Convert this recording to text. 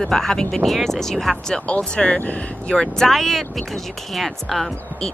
About having veneers is you have to alter your diet because you can't eat.